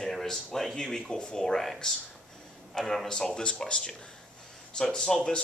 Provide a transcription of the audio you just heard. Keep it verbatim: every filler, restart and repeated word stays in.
Here is let u equal four x, and then I'm going to solve this question. So to solve this